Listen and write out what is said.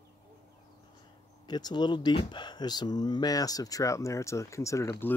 Gets a little deep. There's some massive trout in there. It's considered a blue.